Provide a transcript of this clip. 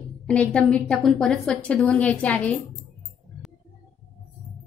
आणि एकदा मीठ टाकून परत स्वच्छ धुवून घ्यायचे आहे.